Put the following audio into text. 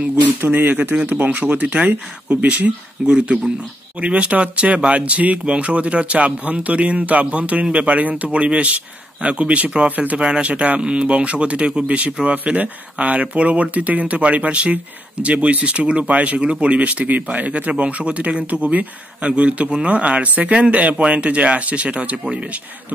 গুরুত্ব নেই, এক্ষেত্রে কিন্তু বংশগতিটাই খুব বেশি গুরুত্বপূর্ণ। পরিবেশটা হচ্ছে বাহ্যিক, বংশগতিটা হচ্ছে আভ্যন্তরীণ। তো আভ্যন্তরীণ ব্যাপারে কিন্তু পরিবেশ খুব বেশি প্রভাব ফেলতে পারে না, সেটা বংশগতিটাই খুব বেশি প্রভাব ফেলে। আর পরবর্তীতে কিন্তু পারিপার্শ্বিক যে বৈশিষ্ট্যগুলো পায় সেগুলো পরিবেশ থেকেই পায়। এক্ষেত্রে বংশগতিটা কিন্তু খুবই গুরুত্বপূর্ণ। আর সেকেন্ড পয়েন্টে যে আসছে সেটা হচ্ছে পরিবেশ। তো